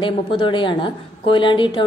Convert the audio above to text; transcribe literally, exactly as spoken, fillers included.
മുപ്പതോടെയാണ് Koyilandy town.